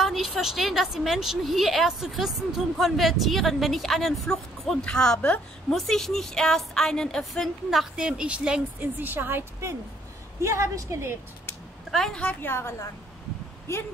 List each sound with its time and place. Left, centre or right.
0.0 s a woman's voice: centre
8.7 s a woman's voice: right
11.9 s a woman's voice: centre
12.4 s a woman's voice: left